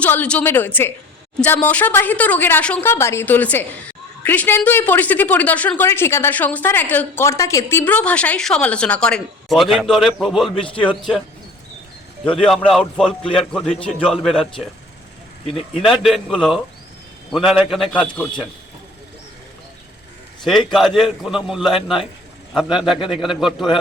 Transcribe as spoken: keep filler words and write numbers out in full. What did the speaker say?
জল জমে রয়েছে, যা মশাবাহিত রোগের আশঙ্কা বাড়িয়ে তুলেছে। কৃষ্ণেন্দু এই পরিস্থিতি পরিদর্শন করে ঠিকাদার সংস্থার এক কর্তাকে তীব্র ভাষায় সমালোচনা করেন। কদিন ধরে প্রবল বৃষ্টি হচ্ছে, যদিও আমরা আউটফল ক্লিয়ার করে দিচ্ছি, জল বেরাচ্ছে, কিন্তু ইনার ড্রেনগুলো ওনারা এখানে কাজ করছেন, সেই কাজের কোনো মূল্যায়ন নাই। আপনারা দেখেন এখানে গর্ত হয়ে।